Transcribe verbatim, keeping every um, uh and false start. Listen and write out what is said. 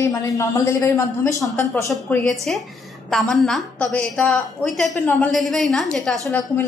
মানে নর্মাল ডেলিভারির মাধ্যমে সন্তান প্রসব করিয়েছে তামান্না। তবে এটা ওই টাইপের নর্মাল ডেলিভারি না যেটা আসলে কুমিল্লা।